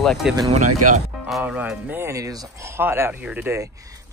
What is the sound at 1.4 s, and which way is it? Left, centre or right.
Music, right.